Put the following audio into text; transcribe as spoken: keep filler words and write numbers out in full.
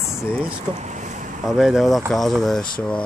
Pazzesco. Vabbè, dai, vado a casa adesso.